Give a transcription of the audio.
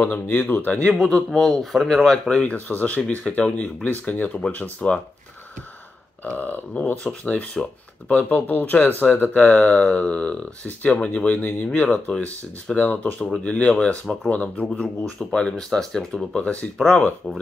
Не идут. Они будут, мол, формировать правительство, зашибись, хотя у них близко нету большинства. Ну вот, собственно, и все. Получается такая система ни войны, ни мира. То есть, несмотря на то, что вроде левые с Макроном друг другу уступали места с тем, чтобы погасить правых во